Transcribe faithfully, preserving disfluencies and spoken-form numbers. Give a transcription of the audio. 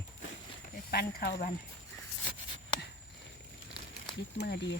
ไปปั้นเข้าบัน ติดมือดี